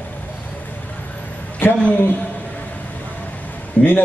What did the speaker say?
كم من.